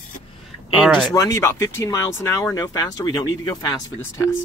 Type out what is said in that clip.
And just run me about 15 miles an hour, no faster. We don't need to go fast for this test.